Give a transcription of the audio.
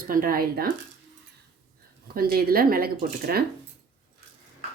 பண்ணுற ஆயில் தான். கொஞ்சம் இதில் மிளகு போட்டுக்கிறேன்.